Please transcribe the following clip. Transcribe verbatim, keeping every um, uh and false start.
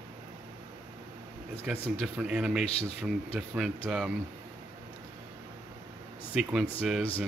It's got some different animations from different um, sequences.